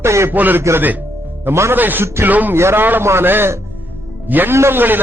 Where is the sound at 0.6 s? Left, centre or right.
Right.